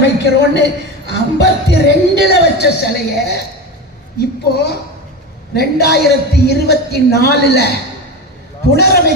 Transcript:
வைக்கிறோன்னு 52ல வச்ச சிலைய இப்போ 2024 புனரமை.